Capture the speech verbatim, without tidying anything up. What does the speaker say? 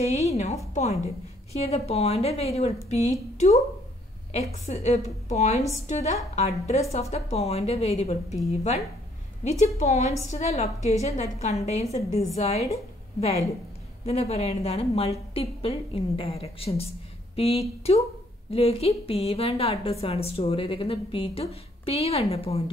Chain of pointer. Here the pointer variable P two x uh, points to the address of the pointer variable P one, which points to the location that contains the desired value. ഇതിനെ പറയുന്നതാണ് multiple ഇൻഡയറക്ഷൻസ്. P ടുലേക്ക് P വണ്ണിന്റെ അഡ്രസ്സാണ് store ചെയ്തേക്കുന്നത്. P two P വണ്ണിന്റെ point.